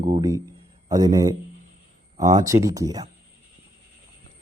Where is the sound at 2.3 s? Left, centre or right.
Centre.